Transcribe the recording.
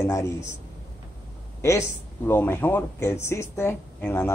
Nariz. Es lo mejor que existe en la